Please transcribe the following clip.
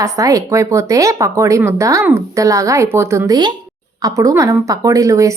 కాస్త ఎక్కువైపోతే పకోడీ ముద్దలాగా అయిపోతుంది. అప్పుడు మనం పకోడీలు.